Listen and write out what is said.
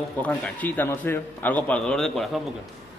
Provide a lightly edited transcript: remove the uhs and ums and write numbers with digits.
Cojan canchita, no sé, algo para el dolor de corazón, porque